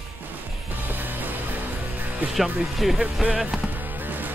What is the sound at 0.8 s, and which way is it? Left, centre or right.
Music, right.